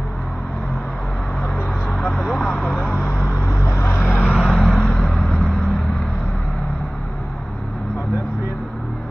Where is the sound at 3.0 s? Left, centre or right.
Left.